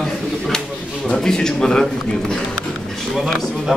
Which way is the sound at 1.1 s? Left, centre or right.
Centre.